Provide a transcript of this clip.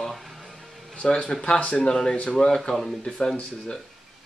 So it's my passing that I need to work on and my defence is that.